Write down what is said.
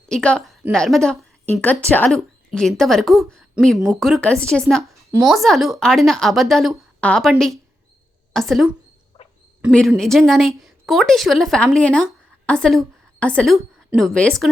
ఇక నర్మద, ఇంకా చాలు, ఇంతవరకు మీ ముగ్గురు కలిసి చేసిన మోసాలు, ఆడిన అబద్ధాలు ఆపండి. అసలు మీరు నిజంగానే కోటీశ్వర్ల ఫ్యామిలీయేనా? అసలు నువ్వు వేసుకున్న